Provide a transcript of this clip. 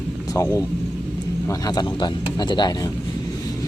2 อุ้ม ประมาณ5 ตัน6 ตันน่าจะได้นะครับ